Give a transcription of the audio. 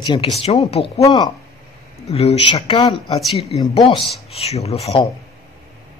Septième question, pourquoi le chacal a-t-il une bosse sur le front?